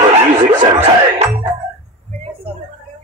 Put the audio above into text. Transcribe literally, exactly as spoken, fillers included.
Music Center.